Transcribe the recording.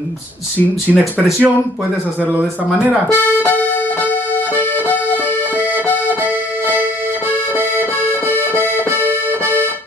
Sin expresión, puedes hacerlo de esta manera.